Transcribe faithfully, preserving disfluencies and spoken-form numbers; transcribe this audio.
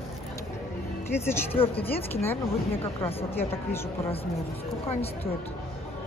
тридцать четвёртый детский, наверное, будет мне как раз. Вот я так вижу по размеру. Сколько они стоят?